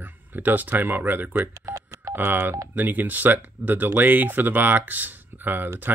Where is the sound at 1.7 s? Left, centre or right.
Right.